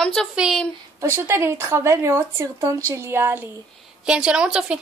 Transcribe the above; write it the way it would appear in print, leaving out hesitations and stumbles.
צופים. פשוט אני מתחבא מעוד סרטון של יאלי. כן, שלום צופים.